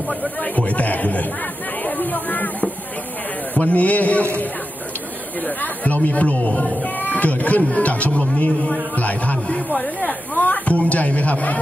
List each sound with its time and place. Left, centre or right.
0.1 s speech: left
1.8 s a sound: left
3.5 s speech: left
5.4 s speech: left